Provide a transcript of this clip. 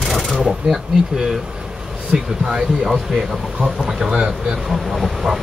ครับเขาก็บอกเนี่ยนี่คือ สิ่งสุดท้ายที่ออสเตรียกำลังจะเลิกเรื่องของระบบความ